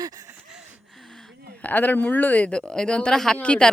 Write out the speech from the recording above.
ಅದ್ರಲ್ಲಿ ಮುಳ್ಳು ಇದು. ಇದೊಂಥರ ಹಕ್ಕಿ ಥರ.